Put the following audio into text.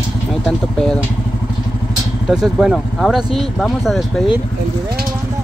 No hay tanto pedo. Entonces, bueno, ahora sí vamos a despedir el video, banda.